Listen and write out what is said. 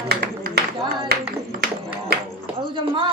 और जब माँ।